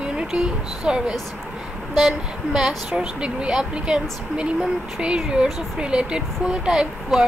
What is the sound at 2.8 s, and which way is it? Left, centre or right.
A woman's voice, right.